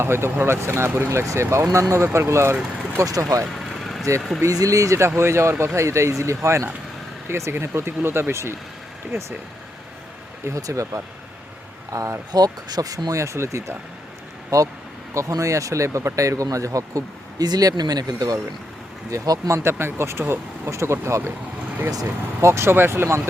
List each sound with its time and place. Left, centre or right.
0.0 s speech: right
3.0 s speech: right
3.5 s vehicle: centre
4.4 s speech: right
10.4 s speech: right
12.3 s speech: right
14.5 s speech: right
19.5 s speech: right
22.4 s speech: right